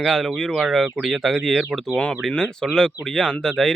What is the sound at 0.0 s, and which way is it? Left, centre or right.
Speech, centre.